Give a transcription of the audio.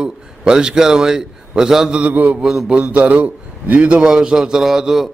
పరిష్కారమై ప్రశాంతతకు పొందుతారు. జీవిత భాగస్వామి సలహాతో.